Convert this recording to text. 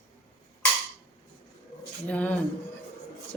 Yan.